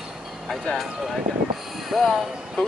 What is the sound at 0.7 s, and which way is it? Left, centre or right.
Speech, left.